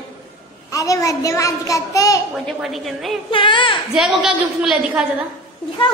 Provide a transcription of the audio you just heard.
अरे birthday party करते। Birthday party करने। हाँ। जय को क्या गिफ्ट मिला दिखा जरा। दिखाओ।